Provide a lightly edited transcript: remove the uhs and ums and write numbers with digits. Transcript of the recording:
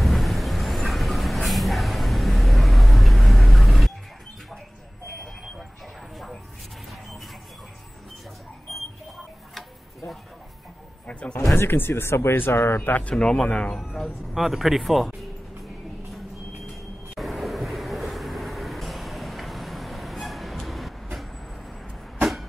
As you can see, the subways are back to normal now. Oh, they're pretty full.